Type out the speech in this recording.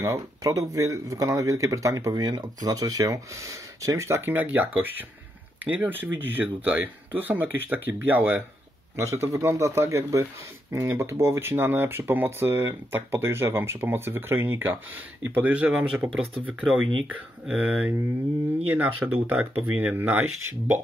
No, produkt wykonany w Wielkiej Brytanii powinien odznaczać się czymś takim jak jakość. Nie wiem, czy widzicie tutaj. Tu są jakieś takie białe. Znaczy to wygląda tak jakby, bo to było wycinane przy pomocy, tak podejrzewam, przy pomocy wykrojnika. I podejrzewam, że po prostu wykrojnik nie naszedł tak, jak powinien najść, bo.